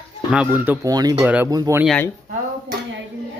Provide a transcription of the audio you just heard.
માં બુન તો પોણી ભરે. બુન, પોણી આવ્યું? હવે પોણી આવી ગયું.